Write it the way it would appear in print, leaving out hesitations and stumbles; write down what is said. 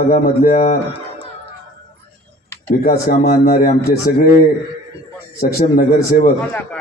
भागामधल्या विकास कामं आणणारे आमचे सगळे सक्षम नगरसेवक.